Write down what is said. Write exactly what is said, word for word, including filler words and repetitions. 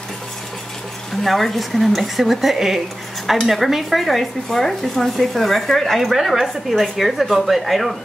And now we're just gonna mix it with the egg. I've never made fried rice before, just wanna say for the record. I read a recipe like years ago, but I don't